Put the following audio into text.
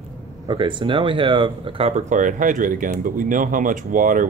Okay, so now we have a copper chloride hydrate again, but we know how much water